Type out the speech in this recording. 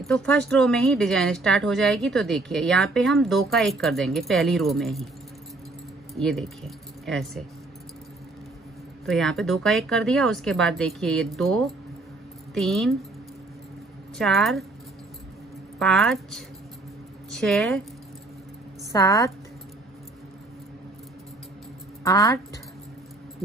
तो first row में ही design start हो जाएगी। तो देखिए यहाँ पे हम 2 का 1 कर देंगे पहली रो में ही, ये देखिए ऐसे। तो यहाँ पे 2 का 1 कर दिया। उसके बाद देखिए ये 2 3 4 5 6 7 8।